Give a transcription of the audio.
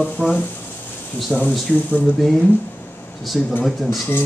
Up front, just down the street from the Bean, to see the Lichtenstein.